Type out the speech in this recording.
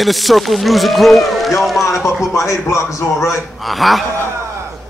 Inner Circle Music Group. Y'all mind if I put my hate blockers on, right? Uh-huh.